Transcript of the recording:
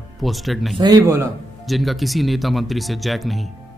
Posted नहीं। सही बोला। जिनका किसी नेता मंत्री से जैक नहीं।